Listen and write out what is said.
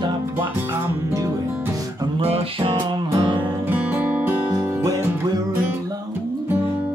Stop what I'm doing and rush on home when we're alone.